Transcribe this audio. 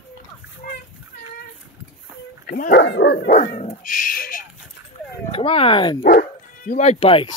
Come on. Shh. Come on. You like bikes.